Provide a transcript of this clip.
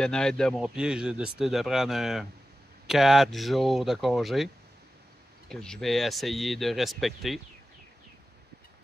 Bien-être de mon pied, j'ai décidé de prendre un 4 jours de congé que je vais essayer de respecter.